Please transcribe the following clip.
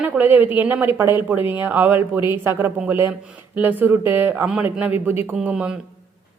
குலதெய்வத்துக்கு என்ன மாதிரி படையல் போடுவீங்க? அவல் பொரி, சக்கரை பொங்கல், இல்லை சுருட்டு, அம்மனுக்குன்னா விபூதி, குங்குமம்.